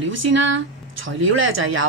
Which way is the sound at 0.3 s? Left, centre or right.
Right.